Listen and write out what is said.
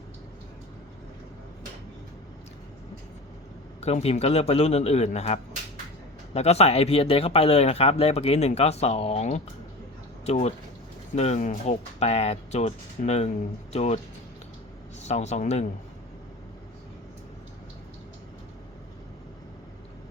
เครื่องพิมพ์ก็เลือกไปรุ่นอื่นๆนะครับ แล้วก็ใส่ IP address เข้าไปเลยนะครับ เลขเมื่อกี้ 192.168.1.221